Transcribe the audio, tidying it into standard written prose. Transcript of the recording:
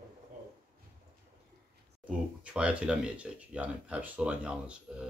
Bu kifayət eləməyəcək. Yəni həbsdə olan yalnız.